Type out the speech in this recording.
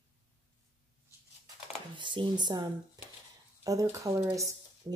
I've seen some other colorists, you